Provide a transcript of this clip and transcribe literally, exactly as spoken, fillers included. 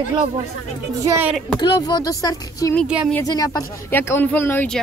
Glovo. Wziąłem Glovo, dostarczyć migiem jedzenia, patrz, jak on wolno idzie.